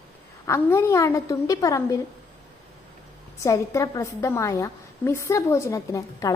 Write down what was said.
അങ്ങനെയാണ് തുണ്ടിപ്പറമ്പിൽ ചരിത്രപ്രസിദ്ധമായ മിശ്രഭോജനത്തിന്.